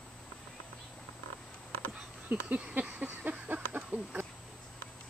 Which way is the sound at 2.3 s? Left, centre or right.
Right.